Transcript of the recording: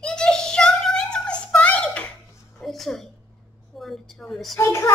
You just shoved me into the spike! Sorry. I want to tell this.